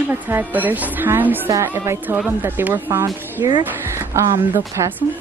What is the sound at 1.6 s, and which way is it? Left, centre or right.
Speech, right.